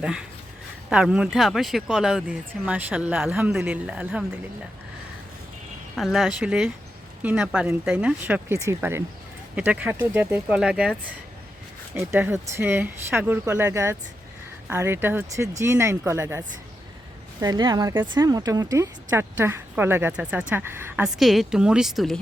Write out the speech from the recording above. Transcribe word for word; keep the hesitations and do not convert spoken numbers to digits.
তার মধ্যে আবার সে কলাও দিয়েছে। মাশাল্লাহ, আলহামদুলিল্লাহ, আলহামদুলিল্লাহ। আল্লাহ আসলে কি না পারেন, তাই না? সব কিছুই পারেন। এটা খাটো জাতের কলা গাছ, এটা হচ্ছে সাগর কলা গাছ, আর এটা হচ্ছে জি নাইন কলা গাছ। তাহলে আমার কাছে মোটামুটি চারটা কলা গাছ আছে। আচ্ছা, আজকে একটু মরিচ তুলি।